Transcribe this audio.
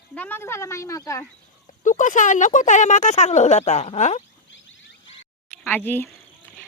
दमाक झाला माई माका. तू कसा नको ताया माका सांगलो जाता हा. आजी.